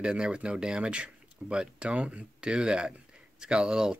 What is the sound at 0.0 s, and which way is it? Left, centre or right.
Speech, centre.